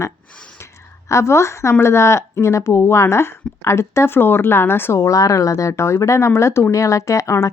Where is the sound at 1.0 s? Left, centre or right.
Left.